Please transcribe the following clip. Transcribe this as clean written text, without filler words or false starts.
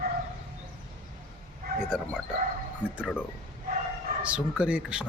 ఇదనమాట మిత్రుడు సుంకరి కృష్ణ.